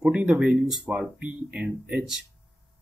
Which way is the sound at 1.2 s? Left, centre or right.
Centre.